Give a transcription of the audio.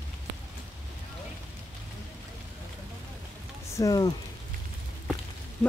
So.